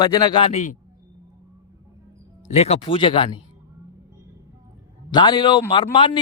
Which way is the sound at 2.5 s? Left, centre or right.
Left.